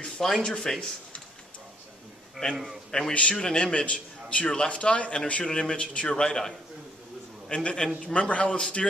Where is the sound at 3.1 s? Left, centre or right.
Left.